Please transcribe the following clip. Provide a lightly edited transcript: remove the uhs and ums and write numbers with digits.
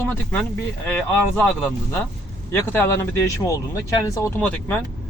Otomatikmen bir arıza algılandığında, yakıt ayarlarında bir değişim olduğunda kendisi otomatikmen.